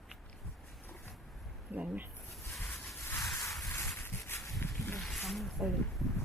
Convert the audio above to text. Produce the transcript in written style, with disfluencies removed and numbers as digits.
ได้ไหม เปิด